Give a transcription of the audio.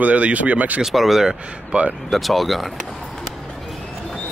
Over there, there used to be a Mexican spot over there, but that's all gone.